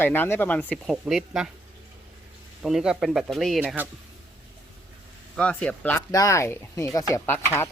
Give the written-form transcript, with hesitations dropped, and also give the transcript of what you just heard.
ส่น้ำได้ประมาณ 16 ลิตรนะ ตรงนี้ก็เป็นแบตเตอรี่นะครับ ก็เสียบปลั๊กได้ นี่ก็เสียบปลั๊กชาร์จ